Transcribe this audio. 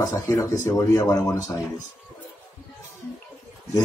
Pasajeros que se volvía para Buenos Aires. Desde